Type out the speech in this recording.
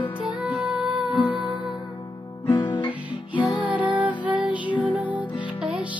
يا رب الجنود.